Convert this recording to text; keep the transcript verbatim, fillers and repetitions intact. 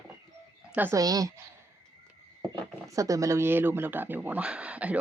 ဒါဆိုရင်ဆက်သွယ်မလုပ်ရဲလို့မလုပ်တာမျိုးပေါ့နော်အဲ့တော့။